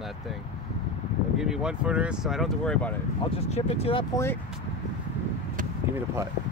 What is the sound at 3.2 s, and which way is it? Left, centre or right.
Speech, left.